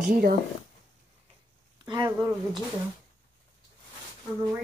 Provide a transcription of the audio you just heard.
Vegeta. I have a little Vegeta. I don't know where.